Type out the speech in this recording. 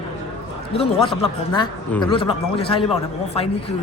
นี่ต้องบอกว่าสำหรับผมนะแต่ไม่รู้สำหรับน้องจะใช่หรือเปล่านะผมว่าไฟต์นี้คือ